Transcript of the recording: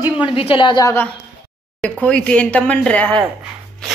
जीमण भी चला जाएगा। देखो, इतने तो मंड रहा है।